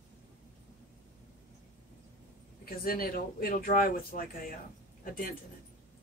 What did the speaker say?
Because then it'll dry with like a dent in it.